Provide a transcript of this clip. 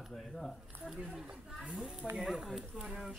Да. Мы поехали.